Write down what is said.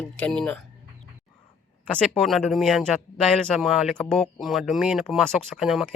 Kanina. Kasi po nadudumihan siya dahil sa mga alikabok, mga dumi na pumasok sa kanyang makina.